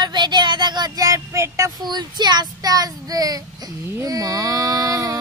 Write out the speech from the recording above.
পেটে ব্যথা করছে আর পেটটা ফুলছে আস্তে আস্তে। এ মা।